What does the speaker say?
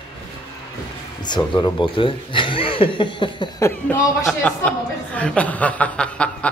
I co, do roboty? No właśnie z tobą, wiesz co?